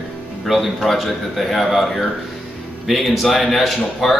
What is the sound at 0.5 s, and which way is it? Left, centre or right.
A man's voice, centre.